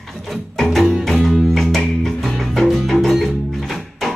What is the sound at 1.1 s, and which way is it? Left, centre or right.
Music, centre.